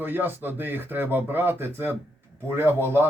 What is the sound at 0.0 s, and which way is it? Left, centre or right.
Speech, right.